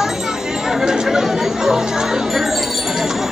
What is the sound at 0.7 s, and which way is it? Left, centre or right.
Music, centre.